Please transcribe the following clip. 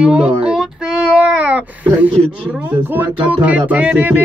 You, Lord. Thank you, Jesus.